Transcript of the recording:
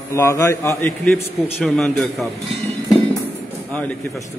La rail à éclipse pour chemin de câble. هاي اللي كيفاش.